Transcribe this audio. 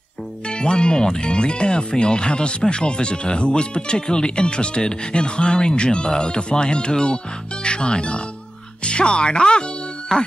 One morning, the airfield had a special visitor who was particularly interested in hiring Jimbo to fly him to China. China?